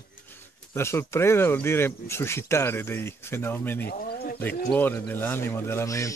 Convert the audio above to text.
La sorpresa vuol dire suscitare dei fenomeni del cuore, dell'animo, della mente.